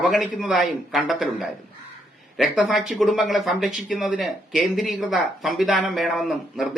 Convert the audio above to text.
അവഗണിക്കുന്നതായും കണ്ടെത്തലുണ്ടായിരുന്നു. രക്തസാക്ഷി കുടുംബങ്ങളെ സംരക്ഷിക്കുന്നതിന് കേന്ദ്രീകൃത സംവിധാനം വേണമെന്നും.